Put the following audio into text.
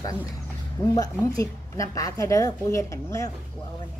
มึงบ่ มึงสิน้ำปลาใส่เด้อ กูเฮ็ดให้มึงแล้ว กูเอาไว้นี่